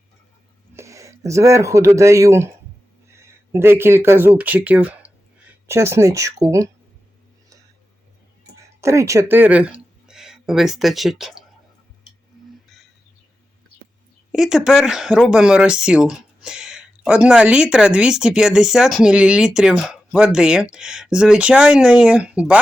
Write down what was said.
Зверху додаю декілька зубчиків часничку. 3-4 вистачить. І тепер робимо розсіл. 1 літра 250 мл води звичайної.